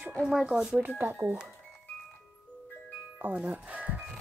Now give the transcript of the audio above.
Oh my god, where did that go? Oh no.